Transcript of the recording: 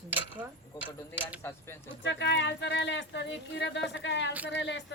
ఇంకొకటి ఉంది కానీ సస్పెన్స్. పుచ్చకాయ అల్సరేలు వేస్తుంది, కీర దోసకాయ అల్సరేలు వేస్తుంది.